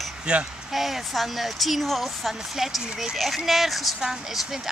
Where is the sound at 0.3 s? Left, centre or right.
Centre.